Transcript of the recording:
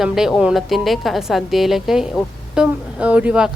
നമ്മുടെ ഓണത്തിന്റെ സദ്യയിലൊക്കെ ഒട്ടും ഒഴിവാക്കാൻ.